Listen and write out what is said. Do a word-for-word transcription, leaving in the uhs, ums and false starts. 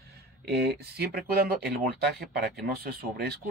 Eh, siempre cuidando el voltaje para que no se sobreescurra.